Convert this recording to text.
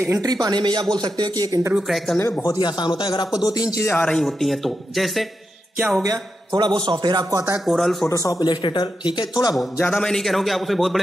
Entry पाने में या बोल सकते हो कि एक इंटरव्यू क्रैक करने में बहुत ही आसान होता है अगर आपको 2-3 चीजें आ रही होती हैं तो। जैसे क्या हो गया, थोड़ा बहुत सॉफ्टवेयर आपको आता है, कोरल, फोटोशॉप, इलस्ट्रेटर, ठीक है, थोड़ा बहुत, ज्यादा मैं नहीं कह रहा हूँ कि आप उसमें बहुत बड़े।